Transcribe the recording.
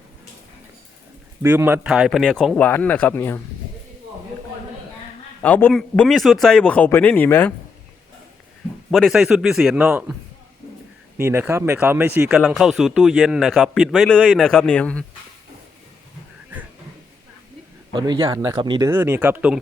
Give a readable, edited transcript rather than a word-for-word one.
ลืมมาถ่ายแผนกของหวานนะครับเนี่ย เอาบ่มีสูตรใส่บ่เข้าไปในนี่ไหม บ่ได้ใส่สูตรพิเศษเนาะ นี่นะครับแม่ขาวแม่ชีกำลังเข้าสู่ตู้เย็นนะครับ ปิดไว้เลยนะครับนี่ ขออนุญาตนะครับนี่เด้อนี่ครับตรง